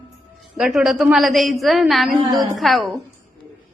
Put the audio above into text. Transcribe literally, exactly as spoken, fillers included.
गठुडं तुम्हाला द्यायचं ना, आम्ही दूध खाऊ.